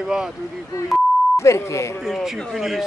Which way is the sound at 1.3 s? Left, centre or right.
Left.